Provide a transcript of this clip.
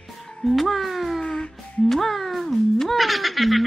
Mwah, mwah, mwah.